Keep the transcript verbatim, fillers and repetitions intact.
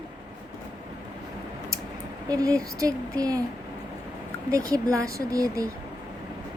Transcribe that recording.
এই লিপস্টিক দিয়ে দেখি, ব্লাশও দিয়ে দিই।